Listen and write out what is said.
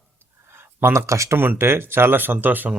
మన కష్టం ఉంటే చాలా సంతోషంగా.